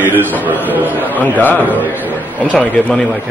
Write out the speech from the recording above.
It is his birthday. On God. I'm trying to get money like